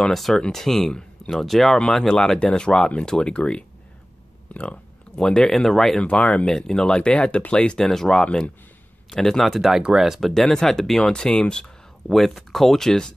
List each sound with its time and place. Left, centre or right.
0.0 s speech: centre
2.0 s speech: centre
4.6 s a sound: left
5.2 s speech: centre
5.9 s speech: left
6.5 s speech: centre
7.9 s speech: centre
8.2 s speech: left
9.4 s speech: centre
9.8 s speech: centre
10.4 s speech: centre
12.5 s speech: centre